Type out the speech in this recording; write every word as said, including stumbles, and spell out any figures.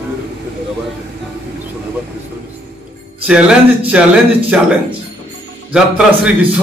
Challenge, challenge, challenge. ଯାତ୍ରା ଶ୍ରୀ ବିଶ୍ୱ।